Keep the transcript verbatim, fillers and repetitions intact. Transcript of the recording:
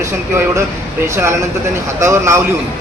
किंवा एवढं पेन्शन आल्यानंतर त्यांनी हातावर नाव लिहून.